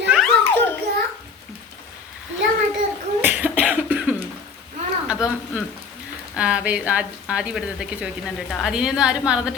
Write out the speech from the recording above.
എല്ലാ നാട്ടുകാർക്കും. അപ്പം ആദ്യം ഇവിടുത്തെ ചോദിക്കുന്നുണ്ട് കേട്ടോ. അതിനൊന്നും ആരും മറന്നിട്ട്.